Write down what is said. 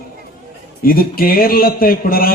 ഇത് കേരളത്തെ പിണറായി.